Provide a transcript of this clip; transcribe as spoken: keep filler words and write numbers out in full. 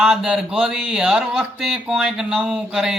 આ દરગોદી હર વખતે કોઈક નવું કરે.